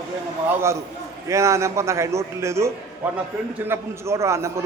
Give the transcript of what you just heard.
మా రావు గారు ఏ నా నెంబర్ నాకు ఆయన నోట్లు లేదు, వాడు నా ఫ్రెండ్ చిన్నప్పటి నుంచి కూడా ఆ నెంబర్.